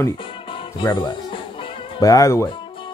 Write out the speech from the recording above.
Need it. So grab it last. But either way,